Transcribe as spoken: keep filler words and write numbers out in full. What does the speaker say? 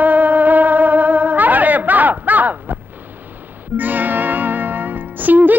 अरे वाह वाह। सिंधु।